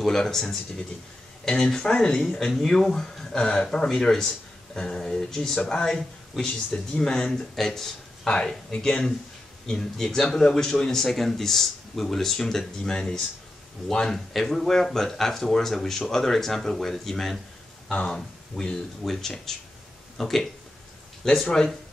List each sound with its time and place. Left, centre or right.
0.0 s speech: centre